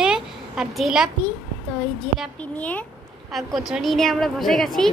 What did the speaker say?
আর জিলাপি, তো এই জিলাপি নিয়ে আর কচুরি নিয়ে আমরা বসে গেছি।